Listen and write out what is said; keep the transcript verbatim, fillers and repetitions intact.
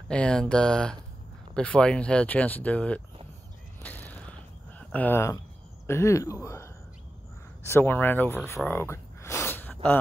And uh, before I even had a chance to do it. Um, ooh. Someone ran over a frog.